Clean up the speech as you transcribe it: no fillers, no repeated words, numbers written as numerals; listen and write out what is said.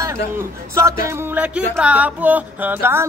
Só tem moleque brabo, anda.